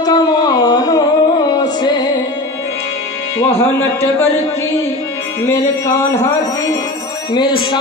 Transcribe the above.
कमानों से, वहाँ नटवर की मेरे कान्हा की मेरे।